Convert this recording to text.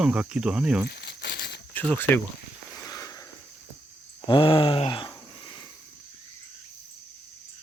같기도 하네요. 추석 세고. 아.